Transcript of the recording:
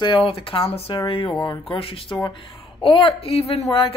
Sale at the commissary or grocery store, or even where I